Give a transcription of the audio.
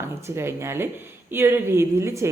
വാങ്ങിച്ചു കഴിഞ്ഞാൽ ഈ ഒരു രീതിയിൽ.